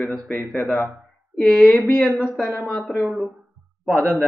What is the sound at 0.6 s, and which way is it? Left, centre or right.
Speech, left.